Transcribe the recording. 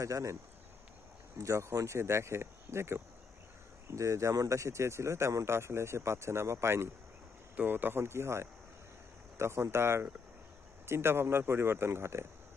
জানেন? যখন সে দেখে যে কেউ যে যেমনটা সে চেয়েছিল তেমনটা আসলে সে পাচ্ছে না বা পায়নি, তো তখন কি হয়? তখন তার চিন্তা ভাবনার পরিবর্তন ঘটে।